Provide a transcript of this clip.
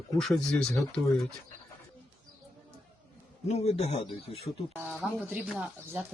Кушать здесь готовить. Ну, ви догадуєтесь, що тут Вам потрібно взяти.